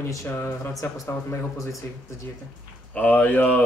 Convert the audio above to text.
Гравця поставити на його позицію, задіяти? А я.